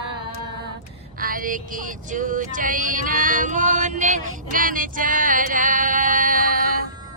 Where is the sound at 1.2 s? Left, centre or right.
Right.